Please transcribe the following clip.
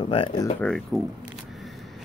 So that is very cool.